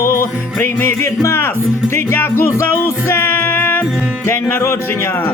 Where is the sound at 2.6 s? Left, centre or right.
Left.